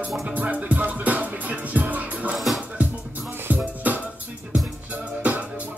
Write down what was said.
Wanna grab their guns and come and get ya. That smoke blunts with ya, see your picture. Now they wanna.